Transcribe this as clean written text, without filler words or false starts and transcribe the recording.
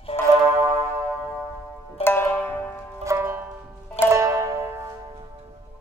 (no speech)